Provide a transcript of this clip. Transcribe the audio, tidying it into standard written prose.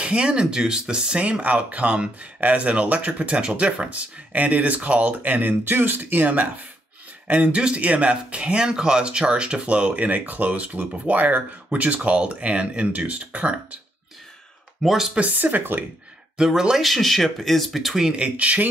can induce the same outcome as an electric potential difference, and it is called an induced EMF. An induced EMF can cause charge to flow in a closed loop of wire, which is called an induced current. More specifically, the relationship is between a change